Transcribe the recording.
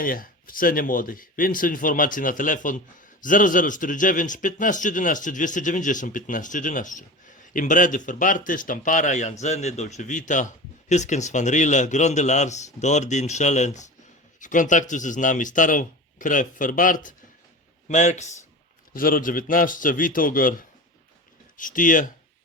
W cenie młodych. Więcej informacji na telefon 0049 15 11 290 15 11. Imbredy Ferbarty, Sztampara, Janzeny, Dolce Vita, Huskens van Riele, Gronde Lars, Dordin, Schellens. W kontaktu z nami Starą Krew Ferbart, Merks 019, Witoger, Stier.